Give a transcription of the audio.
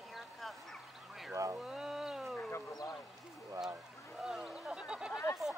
Wow. Whoa. Wow.